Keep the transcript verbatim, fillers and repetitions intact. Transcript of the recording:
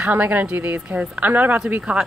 How am I gonna do these? Because I'm not about to be caught.